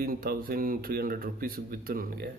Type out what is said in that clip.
13,300 rupees ಬಿತ್ತು ನನಗೆ.